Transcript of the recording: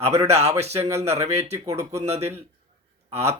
അവരുടെ ആവശ്യങ്ങൾ നിറവേറ്റി കൊടുക്കുന്നതിൽ.